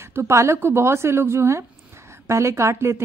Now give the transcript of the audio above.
तो पालक को बहुत से लोग जो हैं पहले काट लेते।